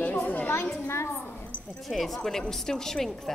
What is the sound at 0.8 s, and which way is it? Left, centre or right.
Speech, left.